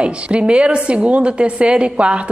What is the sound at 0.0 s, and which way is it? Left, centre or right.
A woman's voice, right.